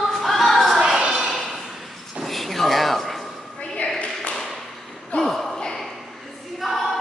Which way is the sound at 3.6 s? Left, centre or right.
Left.